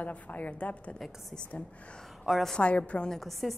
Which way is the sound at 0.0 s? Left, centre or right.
Left.